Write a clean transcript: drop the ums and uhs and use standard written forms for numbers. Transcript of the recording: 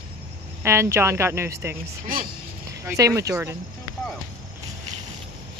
And John got no stings. Same with Jordan.